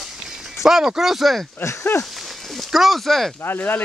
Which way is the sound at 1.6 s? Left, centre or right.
Left.